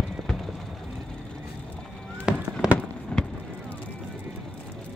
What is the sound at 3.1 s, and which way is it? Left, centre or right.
Fireworks, left.